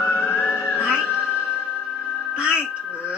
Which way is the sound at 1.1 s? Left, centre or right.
Right.